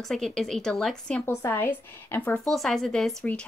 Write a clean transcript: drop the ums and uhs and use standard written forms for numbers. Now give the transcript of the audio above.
Looks like it is a deluxe sample size, and for a full size of this, retail.